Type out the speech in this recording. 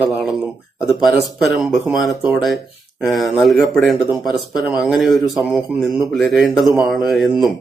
ാണെന്നും അത് പരസ്പരം ബഹുമാനത്തോടെ നൽകപ്പെടേണ്ടതും പരസ്പരം അങ്ങനെ ഒരു സമൂഹം നിന്നു പുലരേണ്ടതുമാണ് എന്നും.